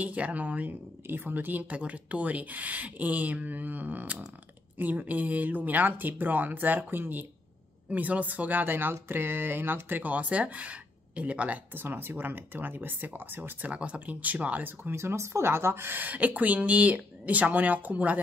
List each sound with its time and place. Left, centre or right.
0.0 s speech: right